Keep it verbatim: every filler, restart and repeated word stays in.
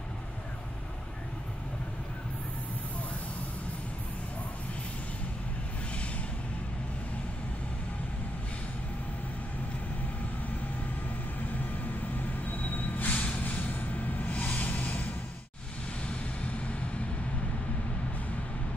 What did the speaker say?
(no speech)